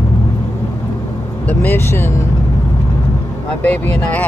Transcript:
The mission my baby and I